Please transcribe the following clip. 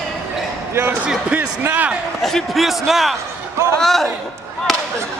Yo, she's pissed now. She pissed now. Oh.